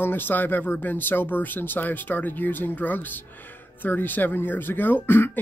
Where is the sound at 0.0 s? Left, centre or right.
Left.